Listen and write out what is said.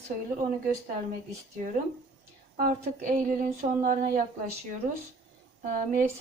Soyulur onu göstermek istiyorum. Artık Eylül'ün sonlarına yaklaşıyoruz. Mevsim.